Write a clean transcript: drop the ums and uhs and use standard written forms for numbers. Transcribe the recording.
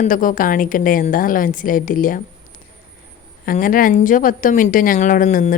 എന്തൊക്കെയോ കാണിക്കണ്ടേ, എന്താണെന്ന് മനസ്സിലായിട്ടില്ല. അങ്ങനെ ഒരു 5-ഓ 10 മിനിറ്റോ ഞങ്ങളവിടെ നിന്ന്.